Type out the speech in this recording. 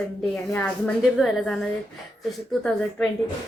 Sunday आणि आज मंदिर धुवायला जाणार आहेत. जसे 2020.